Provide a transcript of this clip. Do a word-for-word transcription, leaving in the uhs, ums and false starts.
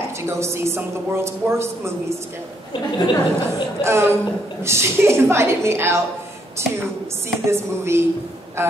To go see some of the world's worst movies together. Um, she invited me out to see this movie.